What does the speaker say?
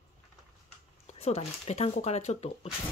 そうだね、ぺたんこからちょっと落ち着。